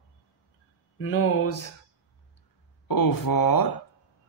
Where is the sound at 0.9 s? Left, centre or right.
Left.